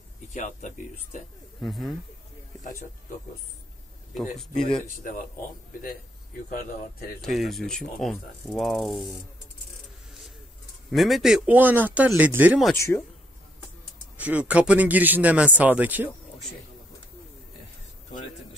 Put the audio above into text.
İki altta bir üstte. Kaç o? 9. Bir de 9, bir de tuvaletin içinde var 10. Bir de yukarıda var televizyon. Televizyon için 10. 11 tane. Wow. Mehmet Bey, o anahtar ledleri mi açıyor? Şu kapının girişinde hemen sağdaki. O şey. Tuvaletin.